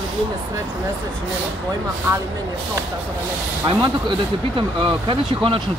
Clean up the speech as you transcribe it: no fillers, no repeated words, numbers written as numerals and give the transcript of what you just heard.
Glume sreću, nesreću, nema pojma, ali meni je top, tako da ne. Ajmo onda da te pitam, kada će konačno